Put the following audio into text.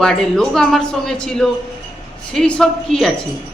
ওয়ার্ডের লোক আমার সঙ্গে ছিল, সেই সব কি আছে?